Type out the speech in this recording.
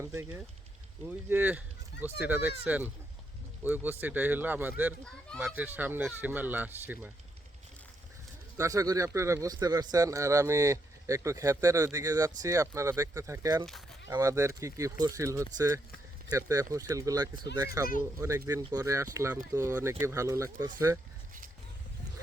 থেকে ওই যে বস্তিটা দেখছেন, ওই বস্তিটাই হলো আমাদের মাটির সামনের সীমা, লাস্ট সীমা। তো আশা করি আপনারা বুঝতে পারছেন। আর আমি একটু ক্ষেতের ওইদিকে যাচ্ছি, আপনারা দেখতে থাকেন আমাদের কি কি ফসিল হচ্ছে খেতে। ফসিলগুলা কিছু দেখাবো। অনেকদিন পরে আসলাম, তো অনেকে ভালো লাগতেছে।